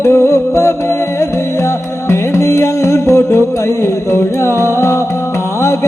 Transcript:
കടുപ്പമേറിയ മേനിയൽ പൊടു കൈതൊഴ. ആകെ.